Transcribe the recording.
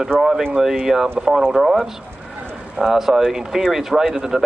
Driving the final drives. So in theory it's rated at about